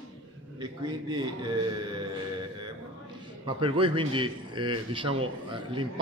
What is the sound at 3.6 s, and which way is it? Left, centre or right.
A man's voice, centre.